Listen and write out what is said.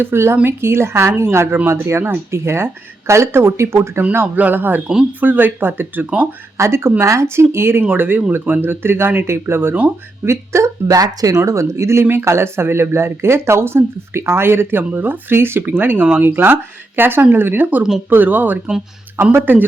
ஃபுல்லாமே கீழே ஹேங்கிங் ஆடுற மாதிரியான அட்டிகை. கழுத்தை ஒட்டி போட்டுட்டோம்னா அவ்வளோ அழகாக இருக்கும். ஃபுல் ஒயிட் பார்த்துட்டு இருக்கோம். அதுக்கு மேட்சிங் இயரிங்கோடவே உங்களுக்கு வந்துடும். திருகாணி டைப்பில் வரும், வித் பேக் செயினோட வந்துடும். இதுலேயுமே கலர்ஸ் அவைலபிளாக இருக்குது. 1050, 1050 ரூபா. ஃப்ரீ ஷிப்பிங்கில் நீங்கள் வாங்கிக்கலாம். கேஷ் ஆன் டெலிவரினா ஒரு 30 ரூபா வரைக்கும், 55.